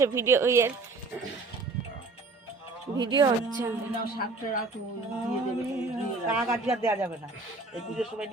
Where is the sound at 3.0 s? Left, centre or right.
Centre.